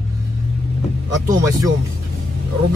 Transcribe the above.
О том, о сём.